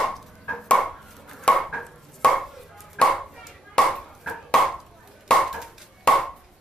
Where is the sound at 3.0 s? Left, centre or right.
Left.